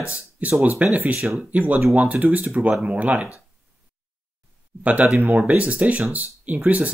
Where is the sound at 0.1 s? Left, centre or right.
Right.